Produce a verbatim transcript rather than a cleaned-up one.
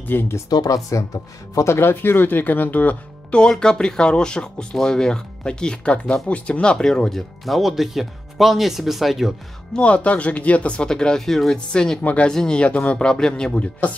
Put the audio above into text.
Деньги, сто процентов. Фотографировать рекомендую только при хороших условиях, таких как, допустим, на природе, на отдыхе, вполне себе сойдет. Ну а также где-то сфотографировать ценник в магазине, я думаю, проблем не будет.